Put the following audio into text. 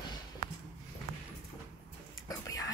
Go.